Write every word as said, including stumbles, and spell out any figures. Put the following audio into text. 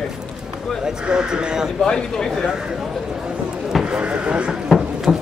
Let's go, Timea. Die beide wieder bitte, ja.